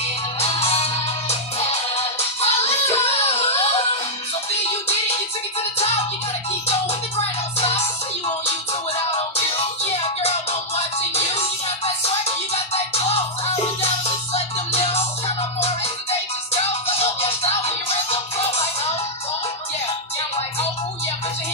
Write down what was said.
Sophia, you did it. You took it to the top. You gotta keep going with the grind, don't stop. See you on YouTube without on view. Yeah, girl, I'm watching you. You got that swagger, you got that glow. All the down, just let them know. Turn up more as the day just goes. I love your style when you rap the flow like, oh, ooh, yeah. Yeah, I'm like, oh, ooh, yeah. Put your